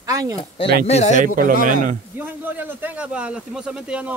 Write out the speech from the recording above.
Años. 26 por lo menos. Dios en gloria lo tenga, va, lastimosamente ya no.